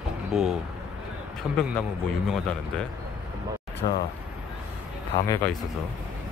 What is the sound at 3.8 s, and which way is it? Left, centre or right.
Speech, left.